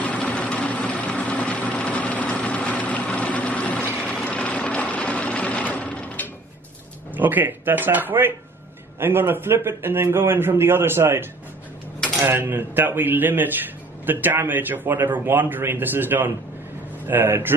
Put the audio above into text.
Okay, that's halfway. I'm going to flip it and then go in from the other side. And that will limit the damage of whatever wandering this has done.